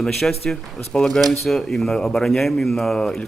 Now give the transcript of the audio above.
На Счастье располагаемся, именно обороняем, именно.